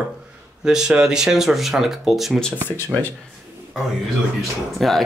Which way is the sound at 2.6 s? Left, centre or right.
Left.